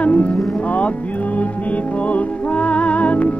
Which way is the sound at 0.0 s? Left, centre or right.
Left.